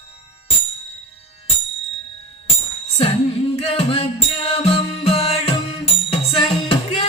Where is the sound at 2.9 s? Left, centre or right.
Left.